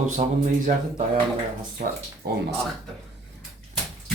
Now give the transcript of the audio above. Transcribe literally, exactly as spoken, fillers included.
Sabunla iyice akıt da ayağında hasta olmasın. Aktım.